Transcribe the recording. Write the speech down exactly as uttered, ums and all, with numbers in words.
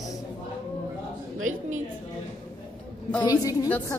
Weet ik niet. Weet ik niet. Dat gaat.